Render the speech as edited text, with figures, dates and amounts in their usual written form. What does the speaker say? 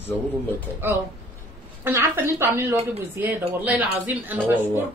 زودوا اللايكات. آه أنا عارفه ان انتوا عاملين الواجب وزيادة، والله العظيم أنا والله. بشكركم.